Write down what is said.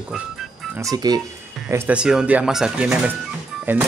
Chicos. Así que este ha sido un día más aquí en